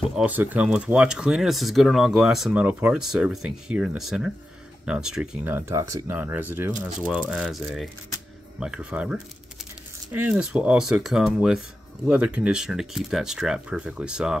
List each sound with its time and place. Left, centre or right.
0.1 s speech: centre